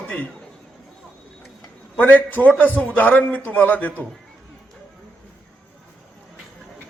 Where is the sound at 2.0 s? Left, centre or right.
Left.